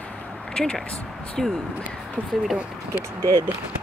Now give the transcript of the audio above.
are train tracks. So hopefully we don't get dead.